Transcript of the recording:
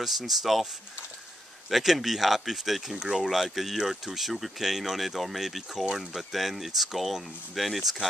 And stuff. They can be happy if they can grow like a year or two sugarcane on it, or maybe corn, but then it's gone. Then it's kind